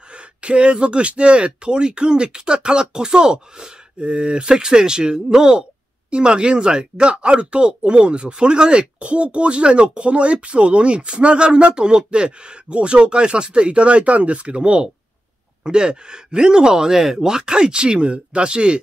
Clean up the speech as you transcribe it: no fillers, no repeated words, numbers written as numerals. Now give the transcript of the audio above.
継続して取り組んできたからこそ、関選手の今現在があると思うんですよ。それがね、高校時代のこのエピソードにつながるなと思ってご紹介させていただいたんですけども、で、レノファはね、若いチームだし、